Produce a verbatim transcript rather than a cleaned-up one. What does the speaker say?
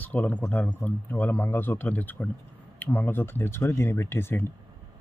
చేసుకోవాలనుకుంటున్నారు అనుకోండి, వాళ్ళ మంగళసూత్రం తెచ్చుకోండి. మంగళసూత్రం తెచ్చుకొని దీన్ని పెట్టేసేయండి.